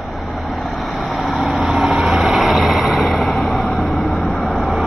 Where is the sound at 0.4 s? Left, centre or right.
Centre.